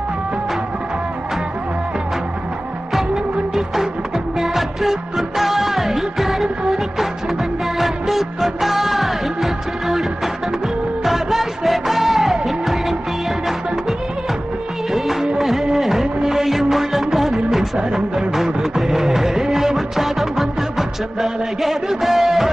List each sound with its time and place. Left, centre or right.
4.4 s music: centre
7.8 s music: centre
14.9 s music of bollywood: centre
17.7 s a sound: centre
18.3 s music: centre